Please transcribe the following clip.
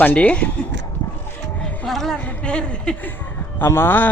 பாண்டி. வரலாறு பேர். ஆமாம்.